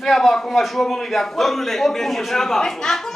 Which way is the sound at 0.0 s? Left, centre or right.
Centre.